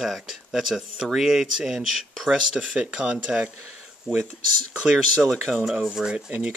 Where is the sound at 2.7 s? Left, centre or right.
Centre.